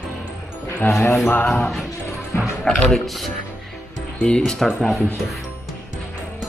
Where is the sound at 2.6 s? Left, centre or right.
Centre.